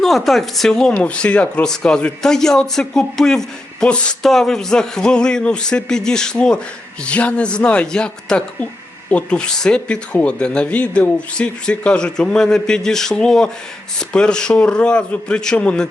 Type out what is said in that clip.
Ну, а так в цілому всі як розказують: та я оце купив, поставив за хвилину, все підійшло. Я не знаю, як так от все підходить. На відео всі кажуть, у мене підійшло з першого разу, причому не